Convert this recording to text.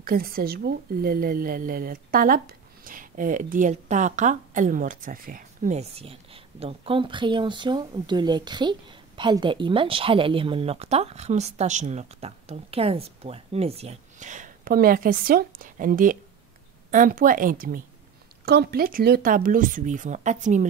وكنستجبوا للطلب ديال الطاقة المرتفع. مزيان. Donc compréhension de l'écrit، بحال دائما، شحال عليه من نقطة؟ 15 نقطة، donc 15 points. مزيان. Première question، عندي 1 point et demi. Complète le tableau suivant. أتمم.